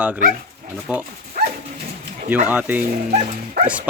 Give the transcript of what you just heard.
Agri, ano po? Yung ating spa.